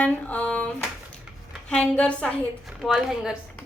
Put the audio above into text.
Hangers आहेत, wall hangers.